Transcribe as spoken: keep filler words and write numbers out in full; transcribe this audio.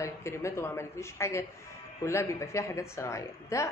الكريمات وما عملتليش حاجة، كلها بيبقى فيها حاجات صناعية. ده.